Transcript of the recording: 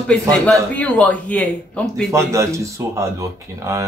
Paint, but being raw here, don't paint. The fact that she's so hardworking and.